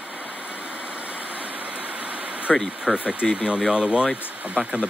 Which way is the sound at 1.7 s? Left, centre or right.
Right.